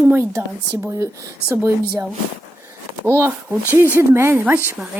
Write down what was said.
Майдан з собою взяв. О, учись від мене, бачиш, маленький.